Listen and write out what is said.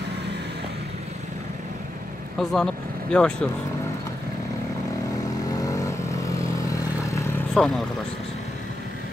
Hızlanıp yavaşlıyoruz. Son arkadaşlar.